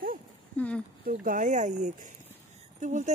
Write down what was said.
तो गाय आई एक, तो बोलता।